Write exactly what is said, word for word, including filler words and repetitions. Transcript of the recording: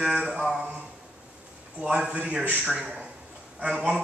Did um, live video streaming, and one of